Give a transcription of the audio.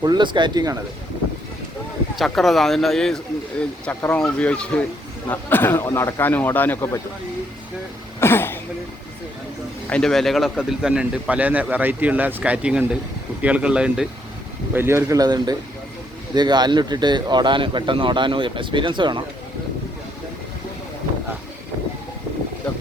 Full skating ആണത്. ചക്രം, അതിന്റെ ഈ ചക്രം ഉപയോഗിച്ച് നടക്കാനും ഓടാനും ഒക്കെ പറ്റും. അതിന്റെ വിലകളൊക്കെ ഇതിൽ തന്നെ ഉണ്ട്. പല വെറൈറ്റിയുള്ള സ്കാറ്റിംഗ് ഉണ്ട്. കുട്ടികൾക്കുള്ളതുണ്ട്, വലിയവർക്കുള്ളതുണ്ട്. ഇത് കാലിലിട്ടിട്ട് ഓടാൻ, പെട്ടെന്ന് ഓടാനും എക്സ്പീരിയൻസ് വേണം.